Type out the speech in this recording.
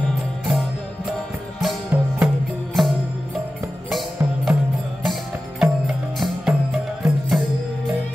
(no speech)